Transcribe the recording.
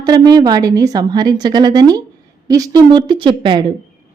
మాత్రమే వాడిని సంహరించగలదని విష్ణుమూర్తి చెప్పాడు.